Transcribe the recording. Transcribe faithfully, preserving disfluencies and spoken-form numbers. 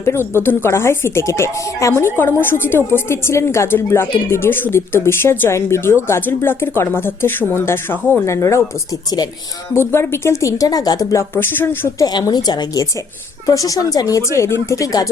উদ্বোধন করা হয় ফিতে কেটে। এমনই কর্মসূচিতে উপস্থিত ছিলেন গাজল ব্লকের বিডিও সুদীপ্ত বিশ্বাস, জয়েন্ট বিডিও, গাজল ব্লকের কর্মাধ্যক্ষ সুমন দাস সহ অন্যান্যরা উপস্থিত ছিলেন। বুধবার বিকেল তিনটা নাগাদ ব্লক প্রশাসন সূত্রে এমনই জানা গিয়েছে। প্রশাসন জানিয়েছে, এদিন থেকে গাজল।